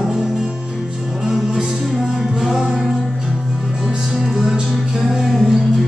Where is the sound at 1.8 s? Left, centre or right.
Centre.